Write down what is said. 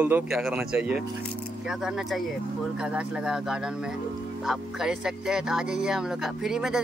बोल दो क्या करना चाहिए। क्या करना चाहिए? फूल का गाछ लगा गार्डन में, आप खरीद सकते हैं तो आ जाइए, हम लोग का फ्री में दे।